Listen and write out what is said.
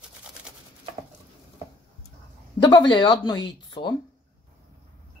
Добавляю одно яйцо.